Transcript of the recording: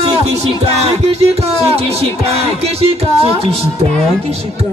Shikishika. Shikishika. Shikishika. Shikishika. Shikishika. Shikishika.